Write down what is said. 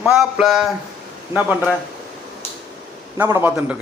மாப்பிள்ள என்ன பண்ணுற? என்ன பண்ண பார்த்துட்டு இருக்க?